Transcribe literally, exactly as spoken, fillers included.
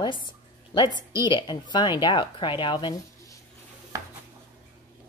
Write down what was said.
Alice. Let's eat it and find out, cried Alvin.